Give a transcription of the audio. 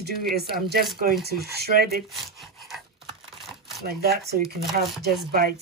Do is I'm just going to shred it like that so you can have just bite.